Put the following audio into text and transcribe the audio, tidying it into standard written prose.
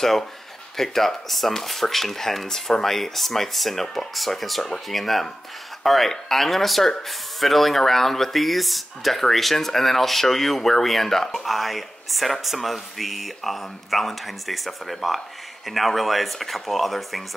So picked up some friction pens for my Smythson notebooks so I can start working in them. All right, I'm gonna start fiddling around with these decorations and then I'll show you where we end up. I set up some of the Valentine's Day stuff that I bought and now realize a couple other things.